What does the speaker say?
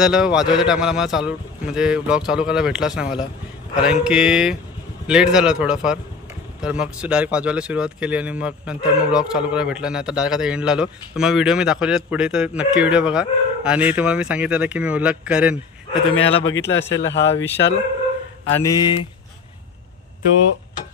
झालं, वाजवायच्या टायमाला मला चालू म्हणजे ब्लॉग चालू करायला भेटलाच नाही मला, कारण की लेट झाला थोडाफार. तर मग डायरेक्ट वाजवायला सुरुवात केली आणि मग नंतर मग ब्लॉग चालू करायला भेटला नाही. आता डायरेक्ट आता एंडला आलो. तुम्हाला व्हिडिओ मी दाखवले आहेत पुढे, तर नक्की व्हिडिओ बघा. आणि तुम्हाला मी सांगितलेलं की मी ओळख करेन, तर तुम्ही ह्याला बघितलं असेल, हा विशाल आणि तो.